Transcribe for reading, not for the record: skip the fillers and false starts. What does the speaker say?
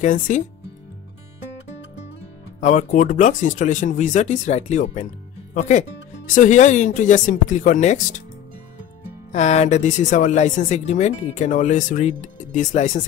Can see our CodeBlocks installation wizard is rightly open. Okay, so here you need to just simply click on next, and this is our license agreement. You can always read this license